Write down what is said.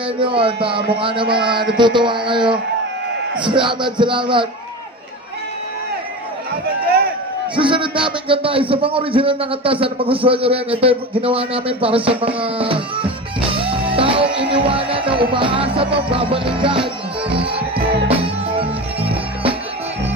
Nyo at mukha na mga natutuwa kayo. Salamat, salamat. Susunod namin kanta, isa pang original na kanta. Sana magustuhan nyo rin. Ito yung ginawa namin para sa mga taong iniwanan na umaasa pang babalikan.